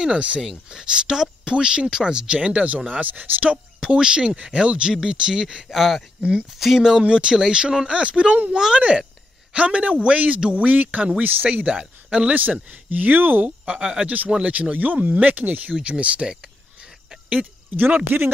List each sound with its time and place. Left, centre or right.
0.0 s speech: right
3.8 s speech: centre
6.8 s speech: centre
12.9 s speech: right
13.7 s speech: centre
14.0 s speech: right
17.7 s speech: right